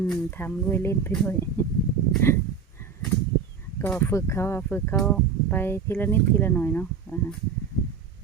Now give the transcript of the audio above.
ทำด้วยเล่นไปด้วย ก็ฝึกเขาอะฝึกเขาไปทีละนิดทีละหน่อยเนาะนะคะ